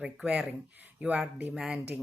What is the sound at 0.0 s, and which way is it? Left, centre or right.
Speech, centre.